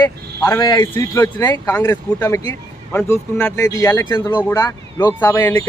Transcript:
65 సీట్లు వచ్చినాయి కాంగ్రెస్ కూటమికి. మనం చూసుకున్నట్లయితే ఈ ఎలక్షన్స్ లో కూడా లోక్సభ ఎన్నికలు.